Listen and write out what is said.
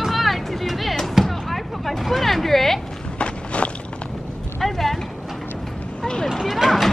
Hard to do this, so I put my foot under it and then I lift it up.